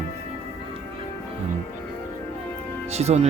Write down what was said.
시선을.